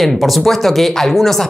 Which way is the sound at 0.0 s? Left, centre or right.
Centre.